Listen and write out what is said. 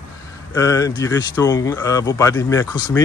In die Richtung, wobei die mehr Kosmetik.